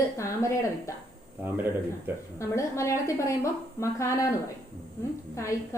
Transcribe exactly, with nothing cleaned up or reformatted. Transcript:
താമരയുടെ വിത്ത. താമരയുടെ വിത്ത്. നമ്മൾ മലയാളത്തിൽ പറയുമ്പോൾ മഖാന എന്ന് പറയും. ഉം. കായ്.